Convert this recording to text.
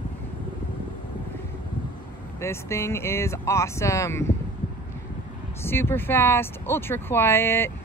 This thing is awesome. Super fast, ultra quiet.